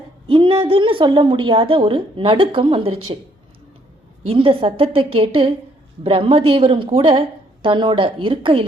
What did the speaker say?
இன்னதுன்னு சொல்ல முடியாத ஒரு நடுக்கம் வந்துருச்சு. இந்த சத்தத்தை கேட்டு பிரம்மதேவரும் கூட தன்னோட இருக்கையில்.